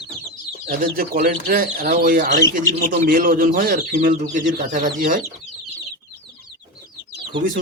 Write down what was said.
এদের যে কোয়ালিটিটা, এরা ওই 2.5 কেজির মতো মেল ওজন হয় আর ফিমেল 2 কেজির কাছাকাছি হয়। খুবই।